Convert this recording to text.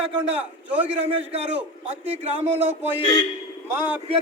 కాకుండా జోగి రమేష్ గారు ప్రతి గ్రామంలో పోయి మా అభ్యర్థి.